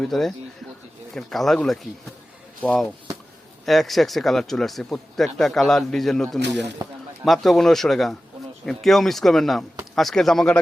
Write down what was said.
ভিতরে কালারগুলো কি, ওয়াও, একশো একশো কালার চলে আসছে। প্রত্যেকটা কালার ডিজাইন নতুন ডিজাইন, মাত্র 1500 টাকা। কেউ মিস করবেন না আজকে জামা।